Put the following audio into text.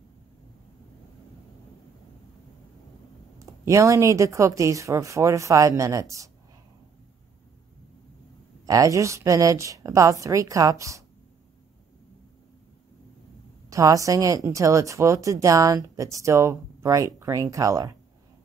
You only need to cook these for 4 to 5 minutes. Add your spinach, about 3 cups, tossing it until it's wilted down but still bright green color.